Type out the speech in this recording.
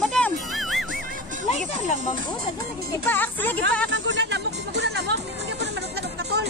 Madam. Lighter lang, ma'am. Gipaak siya, gipaak. Maguna lamok, maguna lamok. Hindi ko na manutlan og katol.